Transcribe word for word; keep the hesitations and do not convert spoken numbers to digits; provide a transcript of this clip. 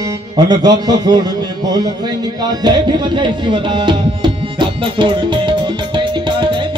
अन जात सोडून बोल सैनिका जय भीम जय शिवराय, जात सोडून बोल सैनिका जय.